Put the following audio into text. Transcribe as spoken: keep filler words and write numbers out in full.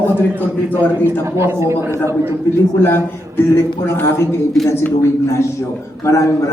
Ako, Director dito, artista po ako. Maganda po itong pelikula. Direct po ng aking kaibigan si Louie Ignacio. Maraming maraming.